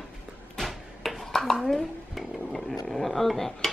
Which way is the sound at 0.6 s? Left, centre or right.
Centre.